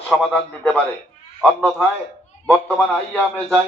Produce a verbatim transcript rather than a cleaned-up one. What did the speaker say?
সমাধান দিতে পারে। অন্যথায় বর্তমান আইয়ামে।